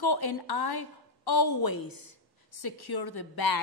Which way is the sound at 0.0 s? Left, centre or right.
Left.